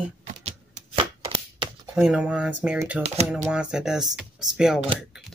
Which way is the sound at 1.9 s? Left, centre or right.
Centre.